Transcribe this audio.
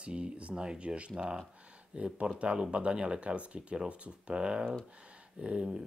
Znajdziesz na portalu badanialekarskiekierowców.pl.